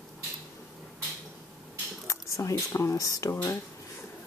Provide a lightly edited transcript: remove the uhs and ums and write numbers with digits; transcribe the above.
So he's going to store.